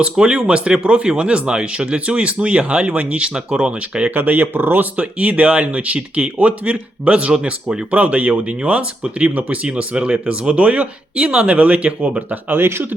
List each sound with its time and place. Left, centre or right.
0.0 s speech: centre
4.1 s speech: right
4.9 s speech: right
12.5 s speech: right